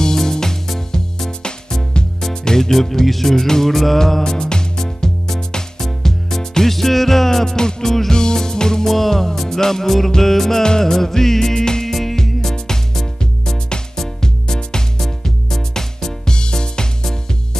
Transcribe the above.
Et depuis ce jour-là, tu seras pour toujours pour moi l'amour de ma vie.